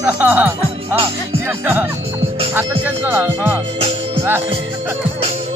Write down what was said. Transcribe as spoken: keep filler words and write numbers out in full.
ହଁ, ହାତ ଚେଞ୍ଜ କର। ହଁ।